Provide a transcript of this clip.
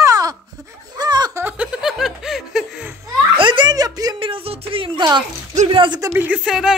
Ödev yapayım biraz, oturayım da. Dur birazcık da bilgisayara.